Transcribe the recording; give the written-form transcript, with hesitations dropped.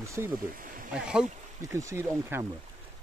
The Seeler Bridge. I hope you can see it on camera.